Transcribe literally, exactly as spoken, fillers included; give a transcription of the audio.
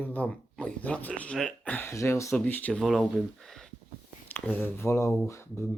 Wam, moi drodzy, że, że ja osobiście wolałbym, e, wolałbym.